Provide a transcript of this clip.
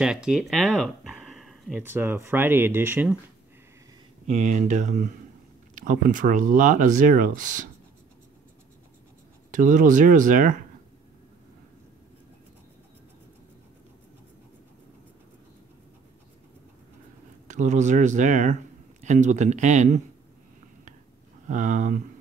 Check it out. It's a Friday edition, and hoping for a lot of zeros. Two little zeros there. Two little zeros there. Ends with an N.